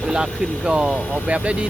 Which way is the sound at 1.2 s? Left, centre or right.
Right.